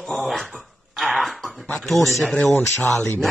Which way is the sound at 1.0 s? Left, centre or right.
Centre.